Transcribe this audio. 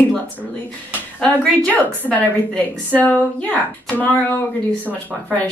Lots of really great jokes about everything. So yeah, tomorrow we're gonna do so much Black Friday.